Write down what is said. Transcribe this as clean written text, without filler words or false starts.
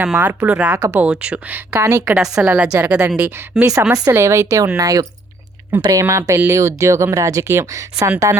మార్పులు రాకపోవచ్చు. కానీ ఇక్కడ అస్సలు అలా జరగదండి. మీ సమస్యలు ఏవైతే ఉన్నాయో, ప్రేమ, పెళ్ళి, ఉద్యోగం, రాజకీయం, సంతానం.